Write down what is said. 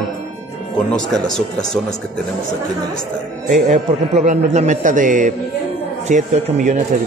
Conozca las otras zonas que tenemos aquí en el estado. Por ejemplo, hablando de una meta de 7, 8 millones de